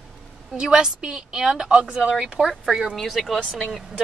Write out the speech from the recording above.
USB and auxiliary port for your music listening.